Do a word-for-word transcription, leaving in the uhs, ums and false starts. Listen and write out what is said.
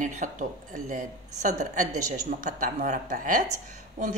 نحطوا صدر الدجاج مقطع مربعات. ونضيف.